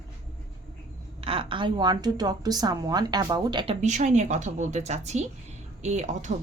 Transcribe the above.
I want to talk to someone about, একটা বিষয় নিয়ে কথা বলতে চাচ্ছি, এ অথবা।